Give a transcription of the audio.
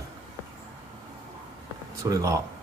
それが。